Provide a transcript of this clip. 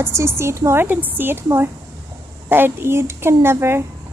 To see it more, then see it more. But you can never.